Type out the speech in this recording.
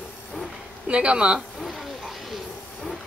你在干嘛？